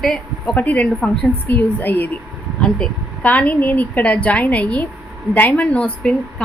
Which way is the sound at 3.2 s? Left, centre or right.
Left.